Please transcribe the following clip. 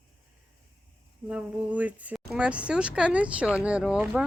На вулиці. Марсюшка нічого не робить.